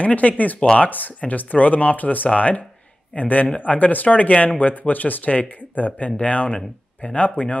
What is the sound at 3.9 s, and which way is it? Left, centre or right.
Speech, left.